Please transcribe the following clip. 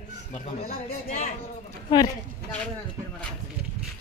ಬರ್ರಿ.